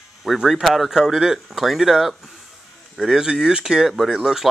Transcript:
We've repowder coated it, cleaned it up. It is a used kit, but it looks